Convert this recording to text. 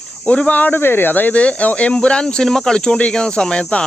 ഒരുപാട് പേര്, അതായത് എമ്പുരാൻ സിനിമ കളിച്ചുകൊണ്ടിരിക്കുന്ന സമയത്താണ്.